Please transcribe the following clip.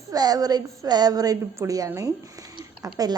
Favourite പുളിയാണ്. അപ്പോൾ.